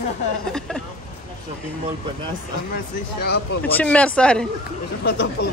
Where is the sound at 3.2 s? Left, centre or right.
Left.